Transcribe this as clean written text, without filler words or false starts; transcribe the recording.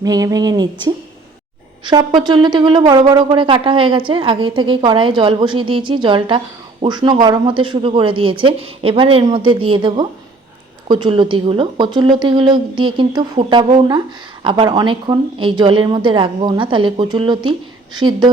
ভেঙে ভেঙে নিচ্ছি। সব কচুরলতিগুলো বড় বড় করে কাটা হয়ে গেছে। আগে থেকেই কড়াইয়ে জল বসিয়ে দিয়েছি, জলটা উষ্ণ গরম হতে শুরু করে দিয়েছে। এবার এর মধ্যে দিয়ে দেবো কচুরলতিগুলো। কচুরলতিগুলো দিয়ে কিন্তু ফুটাবো না, আবার অনেকক্ষণ এই জলের মধ্যে রাখবো না, তাহলে কচুরলতি সিদ্ধ।